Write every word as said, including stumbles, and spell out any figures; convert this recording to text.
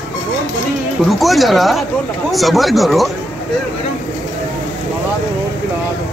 रुको जरा, सबर करो। लगा दो रोल भी लगा दो।